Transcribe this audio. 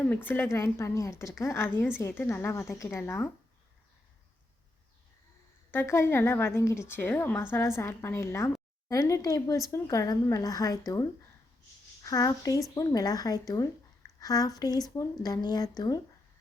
மிக்சியில் கிரைண்ட் பண்ணி எடுத்துருக்கேன். அதையும் சேர்த்து நல்லா வதக்கிடலாம். தக்காளி நல்லா வதங்கிடுச்சு. மசாலாஸ் ஆட் பண்ணிடலாம். 2 டேபிள் ஸ்பூன் குழம்பு மிளகாய் தூள், ஹாஃப் டீஸ்பூன் மிளகாய் தூள், ஹாஃப் டீஸ்பூன் தனியாத்தூள்.